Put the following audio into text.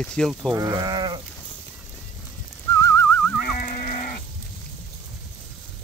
Yıl tovlar.